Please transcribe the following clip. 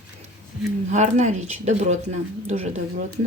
Гарна річ, добротна, дуже добротна.